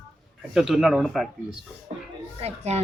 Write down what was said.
కట్టెతో నడవడం ప్రాక్టీస్ చేసుకో. కచ్చా.